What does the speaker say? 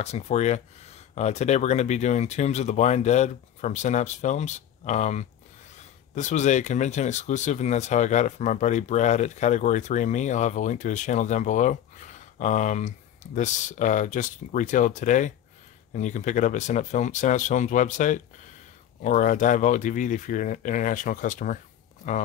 For you. Today we're going to be doing Tombs of the Blind Dead from Synapse Films. This was a convention exclusive, and that's how I got it from my buddy Brad at Category 3 and Me. I'll have a link to his channel down below. This just retailed today, and you can pick it up at Synapse Films website or Diabolic DVD if you're an international customer.